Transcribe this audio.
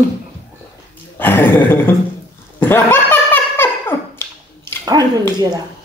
Kan tu sia da.